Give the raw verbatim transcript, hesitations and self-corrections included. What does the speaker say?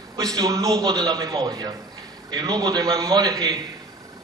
Questo è un luogo della memoria, è un luogo della memoria che